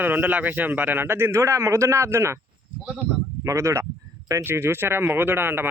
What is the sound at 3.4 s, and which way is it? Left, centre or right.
Speech, right.